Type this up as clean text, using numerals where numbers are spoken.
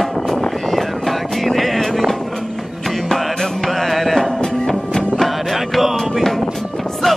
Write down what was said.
Biar makin happy. Di mana-mana ada kopi. So.